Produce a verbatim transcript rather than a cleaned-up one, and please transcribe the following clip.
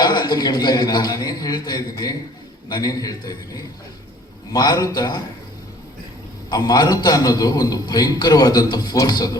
ಅಂತ ಕೇಳ್ತಾ ಇದ್ದೀನಿ ನಾನು. ನಾನೇನ್ ಹೇಳ್ತಾ ಇದ್ದೀನಿ ನಾನೇನ್ ಹೇಳ್ತಾ ಇದ್ದೀನಿ ಮಾರುತ, ಆ ಮಾರುತ ಅನ್ನೋದು ಒಂದು ಭಯಂಕರವಾದಂಥ ಫೋರ್ಸ್ ಅದು.